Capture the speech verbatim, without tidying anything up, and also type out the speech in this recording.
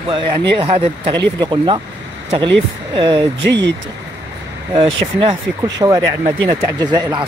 يعني هذا التغليف اللي قلنا تغليف جيد، شفناه في كل شوارع المدينة تاع الجزائر العاصمة.